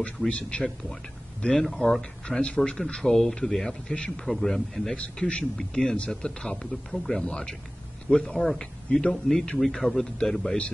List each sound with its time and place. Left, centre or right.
0.2 s speech: centre
4.3 s speech: centre
4.9 s speech: left